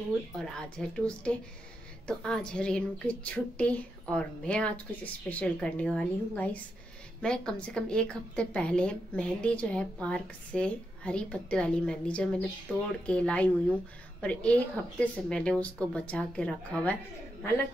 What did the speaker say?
और आज है ट्यूसडे, तो आज है रेनू की छुट्टी और मैं आज कुछ स्पेशल करने वाली हूँ गाइस। मैं कम से कम एक हफ्ते पहले मेहंदी जो है पार्क से हरी पत्ते वाली मेहंदी जो मैंने तोड़ के लाई हुई हूँ और एक हफ्ते से मैंने उसको बचा के रखा हुआ है। हालांकि।